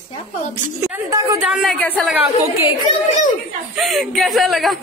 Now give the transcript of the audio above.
जनता को जानना है कैसा लगा आपको केक, कैसा लगा?